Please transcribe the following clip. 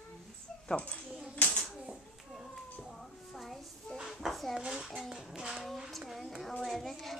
Go. 1, 2, 3, 4, 5, 6, 7, 8, 9, 10, 11.